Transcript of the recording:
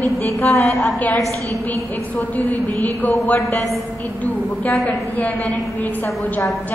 देखा है a cat sleeping, एक सोती हुई बिल्ली को? What does it do? वो क्या करती है? When it wakes up, वो जब।